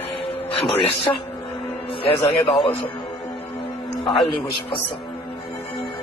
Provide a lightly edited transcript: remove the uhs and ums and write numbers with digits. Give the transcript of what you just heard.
몰랐어? 세상에 나와서 알리고 싶었어.